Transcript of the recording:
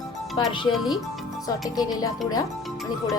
Partially sauté केलेल्या थोड्या आणि थोड्या.